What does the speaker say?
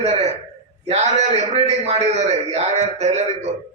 ಯಾರ್ಯಾರು ಎಂಬ್ರಾಯ್ಡಿಂಗ್ ಮಾಡಿದ್ದಾರೆ, ಯಾರ್ಯಾರು ಟೈಲರಿಂಗ್.